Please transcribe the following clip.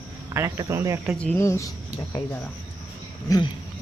আর একটা তোমাদের একটা জিনিস দেখাই, দাঁড়া।